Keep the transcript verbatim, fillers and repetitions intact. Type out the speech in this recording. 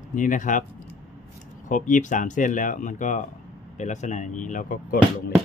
นี่นะครับ ครบยี่สิบสามเส้นแล้วมันก็เป็นลักษณะอย่างนี้เราก็กดลงเลย